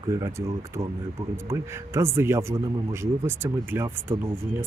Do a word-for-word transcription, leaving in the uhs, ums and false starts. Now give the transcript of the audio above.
Радіоелектронної боротьби та з заявленими можливостями для встановлення.